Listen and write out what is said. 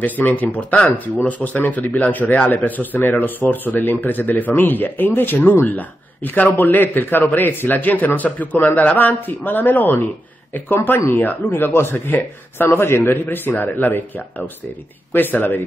Investimenti importanti, uno scostamento di bilancio reale per sostenere lo sforzo delle imprese e delle famiglie, e invece nulla. Il caro bollette, il caro prezzi, la gente non sa più come andare avanti, ma la Meloni e compagnia l'unica cosa che stanno facendo è ripristinare la vecchia austerity. Questa è la verità.